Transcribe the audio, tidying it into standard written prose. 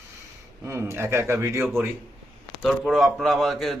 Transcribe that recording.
একা একা ভিডিও করি। তারপরেও আপনারা আমাকে